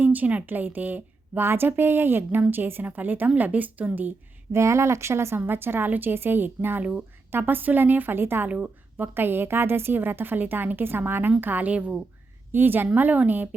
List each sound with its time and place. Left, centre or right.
0.0 s a woman's voice: right
4.5 s speech: right
5.5 s a woman's voice: right
8.4 s a woman's voice: right
9.0 s a woman's voice: right
12.5 s a woman's voice: right